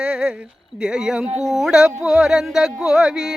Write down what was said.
என் கூட போறந்த கோவில்.